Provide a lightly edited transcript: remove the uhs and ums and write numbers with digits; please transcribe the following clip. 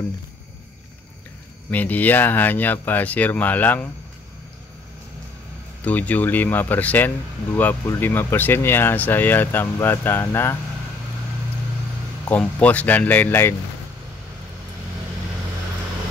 Media hanya pasir Malang 75%, 25%-nya saya tambah tanah, kompos dan lain-lain.